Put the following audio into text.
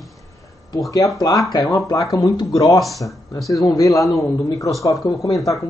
Porque a placa é uma placa muito grossa, né? Vocês vão ver lá no microscópio que eu vou comentar com